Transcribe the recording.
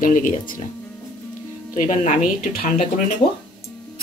লেগে যাচ্ছে না। তো এবার নামিয়ে একটু ঠান্ডা করে নেব।